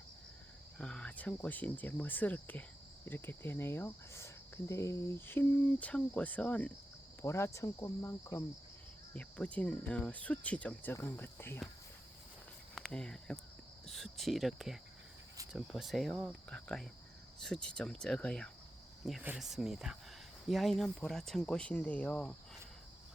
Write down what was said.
청꽃이 이제 멋스럽게 이렇게 되네요. 근데 이 흰 청꽃은 보라 청꽃만큼 예쁘진 숱이 좀 적은 것 같아요. 예, 숱이 이렇게 좀 보세요. 가까이 숱이 좀 적어요. 예, 그렇습니다. 이 아이는 보라 청꽃인데요.